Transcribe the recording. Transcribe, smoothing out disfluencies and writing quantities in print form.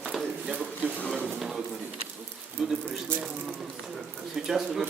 Я би хотів, щоб ми розуміли одну річ. Люди прийшли, в свій час вони.